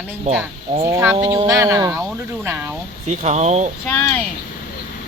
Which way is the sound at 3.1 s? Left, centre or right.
Right.